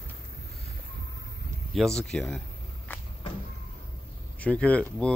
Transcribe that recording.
Yazık yani. Çünkü bu